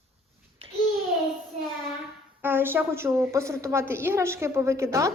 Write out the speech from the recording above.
Киса. Ще хочу посортувати іграшки, повикидати.